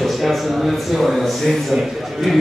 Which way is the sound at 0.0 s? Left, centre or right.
Centre.